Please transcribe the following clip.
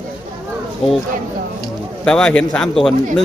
โอ้ แต่ว่าเห็นสามตัว